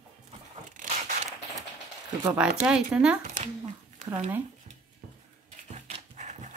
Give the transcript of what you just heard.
그거 맞아, 이든아? 그러네.